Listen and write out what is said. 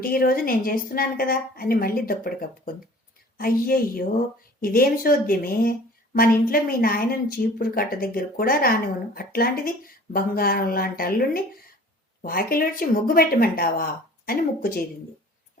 ఈరోజు నేను చేస్తున్నాను కదా అని మళ్ళీ దుప్పటి కప్పుకుంది. అయ్యయ్యో, ఇదేమి చోద్యమే! మన ఇంట్లో మీ నాయనను చీపురు కట్ట దగ్గర కూడా రానివ్వను. అట్లాంటిది బంగారం లాంటి అల్లుణ్ణి వాకిలోడ్చి ముగ్గు పెట్టమంటావా అని ముక్కు చేరింది.